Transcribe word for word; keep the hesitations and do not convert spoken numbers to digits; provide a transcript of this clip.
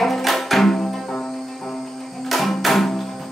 (no speech)